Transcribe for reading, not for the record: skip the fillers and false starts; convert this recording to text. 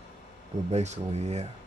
But basically, yeah.